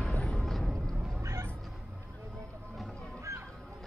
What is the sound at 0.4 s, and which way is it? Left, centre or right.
Music, centre.